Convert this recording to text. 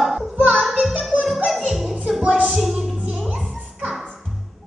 Вам ведь такой рукодельницы больше нигде не сыскать.